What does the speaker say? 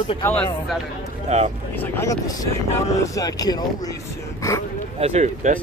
LS7. Oh. He's like, I got the same motor as that kid. I'll race it. As who? This?